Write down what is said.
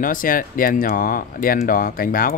Nó sẽ đèn nhỏ, đèn đỏ cảnh báo.